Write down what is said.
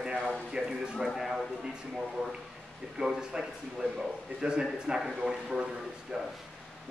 Now, we can't do this right now, it needs some more work. It goes, it's like it's in limbo. It's not going to go any further, it's done.